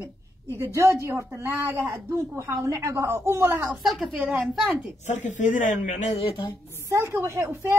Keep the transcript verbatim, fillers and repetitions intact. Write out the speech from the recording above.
Iga joojiya horta naagaha adduunku waxaa u necab ah oo umulaha oo salka feedaha, ma fahanti? Salka feedinayan micnaheed ay tahay? Salka waxay u.